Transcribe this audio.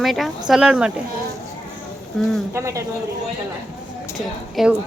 ટમેટા સલાડ માટે. ટમેટા ડુંગળીનું સલાડ. ઠીક, એવું.